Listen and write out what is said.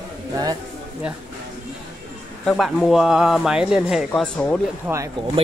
Đấy nha. Các bạn mua máy liên hệ qua số điện thoại của mình.